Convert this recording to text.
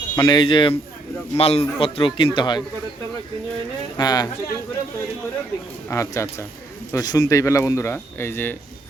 মানে এই যে মালপত্র কিনতে হয়। কলকাতাতে আমরা কিনে এনে হ্যাঁ। সেটিং করে তৈরি করে বিক্রি। আচ্ছা আচ্ছা, তো শুনতেই পেলাম বন্ধুরা, এই যে।